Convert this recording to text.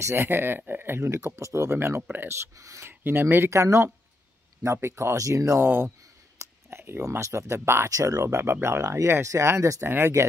È l'unico posto dove mi hanno preso. In America no, no, because you know, you must have the bachelor, blah, blah, blah, blah. Yes, I understand, I get.